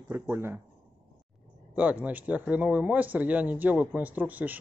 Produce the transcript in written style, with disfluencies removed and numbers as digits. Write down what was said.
Прикольная. Так, значит, я хреновый мастер, я не делаю по инструкции.